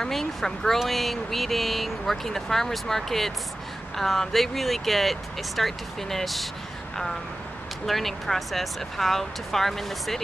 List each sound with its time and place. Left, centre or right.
0.0 s speech: centre
7.8 s speech: centre